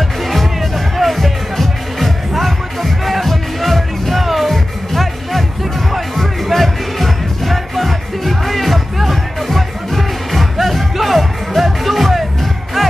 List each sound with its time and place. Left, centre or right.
0.3 s music: centre